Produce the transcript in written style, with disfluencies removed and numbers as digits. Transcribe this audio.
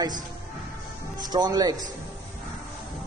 Nice. Strong legs.